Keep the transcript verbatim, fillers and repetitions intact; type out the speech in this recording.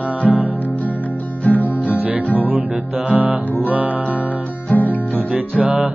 तुझे ढूंढता हुआ, तुझे चाह।